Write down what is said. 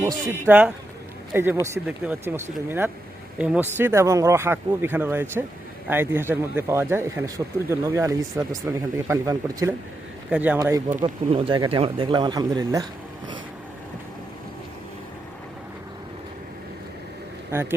মসজিদটা, এই যে মসজিদ দেখতে পাচ্ছি, মসজিদের মিনার, এই মসজিদ এবং রহা কূপ এখানে রয়েছে। ইতিহাসের মধ্যে পাওয়া যায়। এখানে 70 জন নবী আলাইহিস সালাতু ওয়াসসালাম এখান থেকে পানি পান করেছিলেন। কাজে আমরা এই বরকতপূর্ণ জায়গাটি আমরা দেখলাম, আলহামদুলিল্লাহ।